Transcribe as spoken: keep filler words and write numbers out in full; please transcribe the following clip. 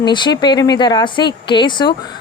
నిషి పేరు మీద రాసి కేసు.